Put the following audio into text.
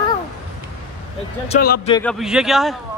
चल अब देख, अब ये क्या है?